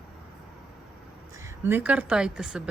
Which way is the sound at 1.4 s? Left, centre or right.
Centre.